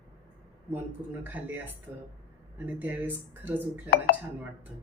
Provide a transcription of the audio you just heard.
मन पूर्ण खाली असतं आणि त्यावेळेस खरंच उठल्यानं छान वाटतं.